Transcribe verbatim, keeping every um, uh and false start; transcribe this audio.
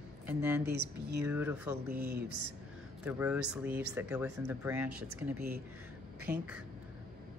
And then these beautiful leaves, the rose leaves that go within the branch. It's gonna be pink.